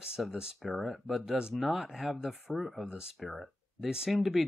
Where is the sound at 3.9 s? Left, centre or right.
Centre.